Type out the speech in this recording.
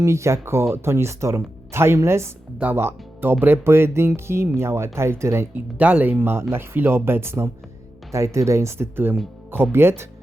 Jako Toni Storm Timeless dała dobre pojedynki, miała title reign i dalej ma na chwilę obecną title reign z tytułem kobiet.